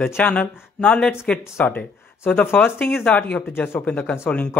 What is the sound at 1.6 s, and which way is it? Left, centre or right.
A man's voice, left.